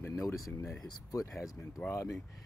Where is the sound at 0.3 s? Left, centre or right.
Left.